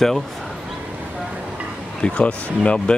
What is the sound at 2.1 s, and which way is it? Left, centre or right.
Speech, left.